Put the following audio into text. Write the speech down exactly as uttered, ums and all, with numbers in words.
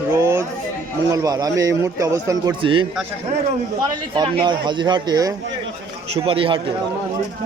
রোজ মঙ্গলবার। আমি এই মুহূর্তে অবস্থান করছি পাবনার হাজিরহাটে, সুপারিহাটে।